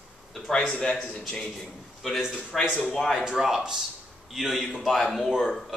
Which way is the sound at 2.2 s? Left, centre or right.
Centre.